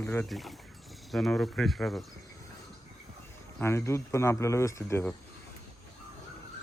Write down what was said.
राहते, जनावरं फ्रेश राहतात आणि दूध पण आपल्याला व्यवस्थित देतात.